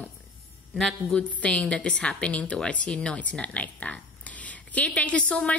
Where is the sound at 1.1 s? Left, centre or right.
Left.